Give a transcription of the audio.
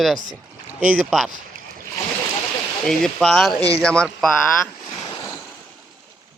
আসছি। এই যে পার, এই যে পার, এই যে আমার পা।